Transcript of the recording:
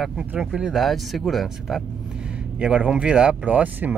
Com tranquilidade e segurança, tá? E agora vamos virar a próxima.